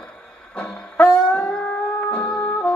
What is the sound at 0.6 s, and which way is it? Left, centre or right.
Music, left.